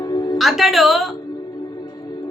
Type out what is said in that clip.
అతడు.